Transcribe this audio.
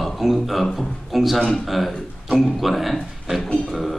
공산 동구권의.